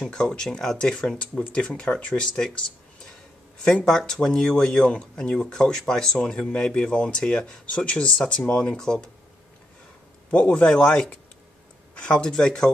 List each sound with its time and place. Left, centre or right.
0.0 s speech: centre
3.6 s speech: centre
10.3 s speech: left